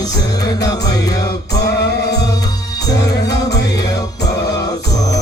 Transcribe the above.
శరణమయ్యప్ప, శరణమయ్యప్ప.